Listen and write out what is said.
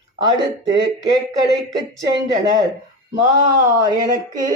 அடுத்து கேக் கடைக்கு சென்றனர். மா, எனக்கு.